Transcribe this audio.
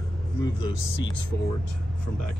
Move those seats forward from back.